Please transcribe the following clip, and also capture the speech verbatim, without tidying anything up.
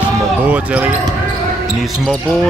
Some more boards, Elliot. You need some more boards.